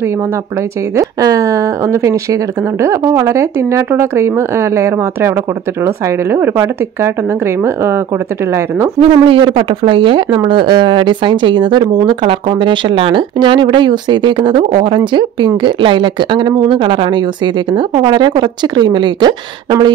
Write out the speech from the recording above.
Cream ഒന്ന് apply ചെയ്ത് ഒന്ന് ഫിനിഷ് ചെയ്തെടുക്കുന്നുണ്ട്. അപ്പോൾ വളരെ തിന്നായിട്ടുള്ള ക്രീം ലെയർ മാത്രമേ അവിടെ കൊടുത്തിട്ടുള്ളൂ. സൈഡിൽ ഒരുപാട് തിക്കായിട്ടൊന്നും ക്രീം കൊടുത്തിട്ടില്ലായിരുന്നു. ഇനി നമ്മൾ ഈ ഒരു ബട്ടർഫ്ലൈയെ നമ്മൾ ഡിസൈൻ ചെയ്യുന്നത് ഒരു 3 കളർ കോമ്പിനേഷനിലാണ്. ഞാനിവിടെ യൂസ് ചെയ്തേക്കുന്നത് orange, pink, lilac, അങ്ങനെ 3 കളറാണ് യൂസ് ചെയ്തേക്കുന്നത്. അപ്പോൾ വളരെ കുറച്ച് ക്രീമിലേക്ക് നമ്മൾ